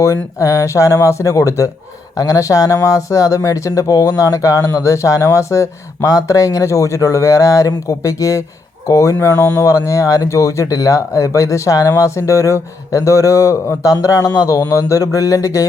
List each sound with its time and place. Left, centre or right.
0.0 s speech: left
9.1 s speech: left